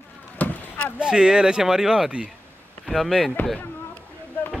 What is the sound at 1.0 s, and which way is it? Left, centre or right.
Speech, centre.